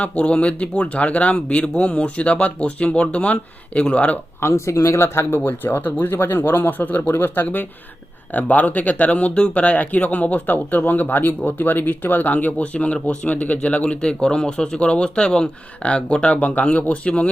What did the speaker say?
পূর্ব মেদিনীপুর, ঝাড়গ্রাম, বীরভূম, মুর্শিদাবাদ, পশ্চিম বর্ধমান এগুলো আর আংশিক মেঘলা থাকবে বলছে। অর্থাৎ বুঝতে পারছেন গরম অস্বস্তিকর পরিবেশ থাকবে। 12 থেকে 13 মধ্যেও প্রায় একই রকম অবস্থা। উত্তরবঙ্গে ভারী অতি ভারী বৃষ্টিপাত, গাঙ্গেয় পশ্চিমবঙ্গের পশ্চিমের দিকে জেলাগুলিতে গরম অস্বস্তিকর অবস্থা এবং গোটা গাঙ্গেয় পশ্চিমবঙ্গে।